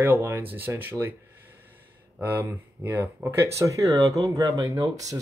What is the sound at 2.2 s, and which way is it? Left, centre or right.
Speech, right.